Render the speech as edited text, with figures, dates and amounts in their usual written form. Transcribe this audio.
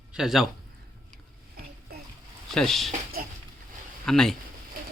শেষ, যাও, শেষ, আর নাই।